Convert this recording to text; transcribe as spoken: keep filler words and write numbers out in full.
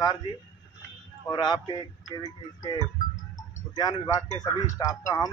जी और आपके के, इसके उद्यान विभाग के सभी स्टाफ का हम।